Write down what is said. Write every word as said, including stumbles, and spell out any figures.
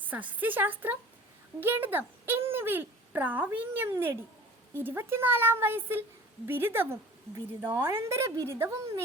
സസ്യശാസ്ത്രം, ഗണിതം എന്നിവയിൽ പ്രാവീണ്യം നേടി. ഇരുപത്തിനാലാം വയസ്സിൽ ബിരുദവും ബിരുദാനന്തര ബിരുദവും.